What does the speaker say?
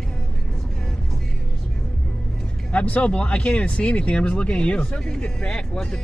I'm so blind. I can't even see anything. I'm just looking at you. Something in the back. What's the